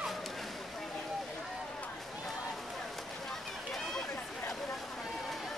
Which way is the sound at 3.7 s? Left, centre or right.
Centre.